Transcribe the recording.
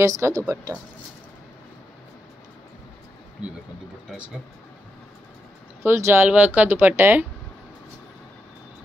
इसका दुपट्टा, ये देखो दुपट्टा इसका फुल जाल वर्क का दुपट्टा है।